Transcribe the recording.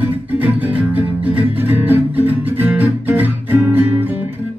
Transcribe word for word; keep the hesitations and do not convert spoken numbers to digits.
(no speech)